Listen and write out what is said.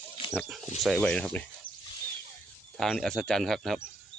ครับผมใส่ไว้นะครับนี่ ทางนี้อัศจรรย์ครับนะครับ